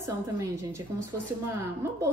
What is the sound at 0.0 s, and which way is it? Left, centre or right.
A woman's voice, centre.